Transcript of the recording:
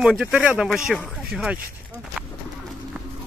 Он где-то рядом вообще фигачит.